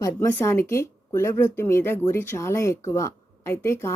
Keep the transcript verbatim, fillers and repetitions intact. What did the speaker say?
పద్మసానికి కులవృత్తి మీద గురి చాలా ఎక్కువ. అయితే.